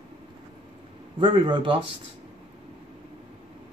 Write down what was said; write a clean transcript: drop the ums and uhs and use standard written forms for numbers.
Very robust.